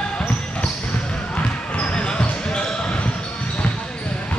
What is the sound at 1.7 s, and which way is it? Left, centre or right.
Basketball bounce, left.